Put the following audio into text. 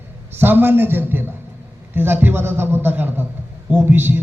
सामान्य जनतेला ते जातीवादाचा मुद्दा काढतात, OBC.